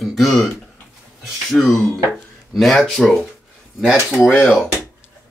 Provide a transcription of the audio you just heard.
Good. Shoot. Natural. Naturel.